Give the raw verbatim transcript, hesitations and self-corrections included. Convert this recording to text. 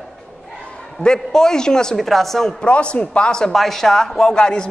Depois de uma subtração, o próximo passo é baixar o algarismo.